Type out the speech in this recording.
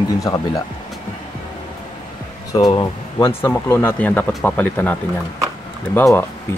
Din sa kabila. So, once na maklone natin yan, dapat papalitan natin yan. Halimbawa,